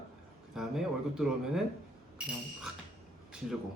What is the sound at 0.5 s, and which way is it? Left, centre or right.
Speech, centre.